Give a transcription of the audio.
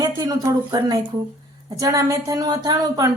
મેથીનું થોડુંક કરી નાખ્યું. ચણા મેથીનું અથાણું પણ.